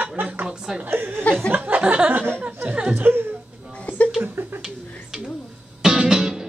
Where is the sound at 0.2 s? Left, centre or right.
Right.